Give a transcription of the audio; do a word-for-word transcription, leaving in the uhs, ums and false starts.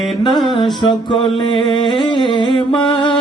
না সকলে। মা।